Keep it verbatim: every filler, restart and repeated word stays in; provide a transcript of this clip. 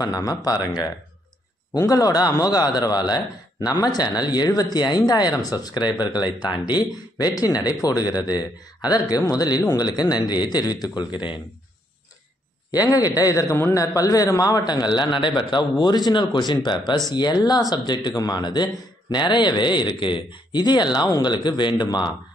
பண்ணாமல் பாருங்கள். உங்களோட அமோக ஆதரவால் நம்ம சேனல் எழுபத்தி ஐந்தாயிரம் சப்ஸ்கிரைபர்களை தாண்டி வெற்றி நடை போடுகிறது. அதற்கு முதலில் உங்களுக்கு நன்றியை தெரிவித்துக் கொள்கிறேன். எங்ககிட்ட இதற்கு முன்னர் பல்வேறு மாவட்டங்களில் நடைபெற்ற original question papers எல்லா சப்ஜெக்ட்டுக்குமானது நிறையவே இருக்குது. இது எல்லாம் உங்களுக்கு வேண்டுமா?